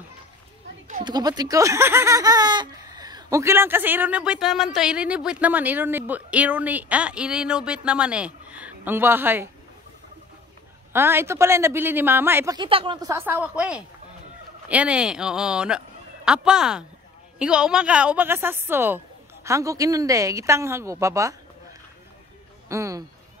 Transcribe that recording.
Ito kapatid ko. Okay lang kasi i-renovate naman to. I-renovate naman. I-renovate naman eh. Ang bahay. Ah, ito pala yung nabili ni Mama. Ipakita ko lang to sa asawa ko eh. Yan eh. Oo. No. 아빠. 이거 엄마가 샀어. 한국 있는데 이 땅하고 봐봐. 응.